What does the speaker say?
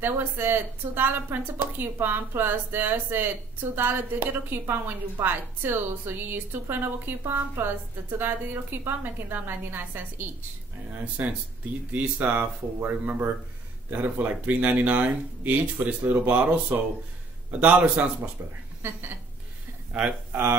There was a $2 printable coupon, plus there's a $2 digital coupon when you buy two. So you use two printable coupon plus the $2 digital coupon, making them 99 cents each. 99 cents. These for what I remember, they had them for like $3.99 each for this little bottle. So $1 sounds much better. All right.